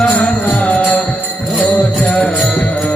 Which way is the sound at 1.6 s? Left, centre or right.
Left.